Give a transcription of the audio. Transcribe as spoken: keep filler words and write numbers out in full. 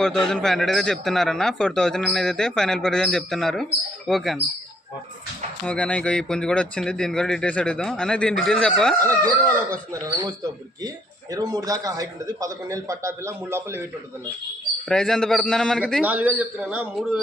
Four thousand five hundred అయితే చెప్తున్నారన్న. Four thousand అనేది అయితే ఫైనల్ ప్రైస్ అని చెప్తున్నారు. ఓకే అన్న, ఓకే అన్న. ఇక ఈ పుంజు కూడా వచ్చింది, దీని కూడా డీటెయిల్స్ అడుగుదాం అన్న. దీని డీటెయిల్స్ చెప్ప. అన్న, గేరువాలోకి వస్తున్నారు. రంగు వచ్చేటప్పటికి ఇరవై మూడు దాకా హైట్ ఉంటుంది. పదకొండు నెలలు పట్టా పిల్ల, మూడు లోపల వెయిట్ ఉంటుంది అన్న. ప్రైస్ ఎంత పడుతుందన్న మనకి ఇది? నాలుగు వేలు చెప్తున్నా, మూడు.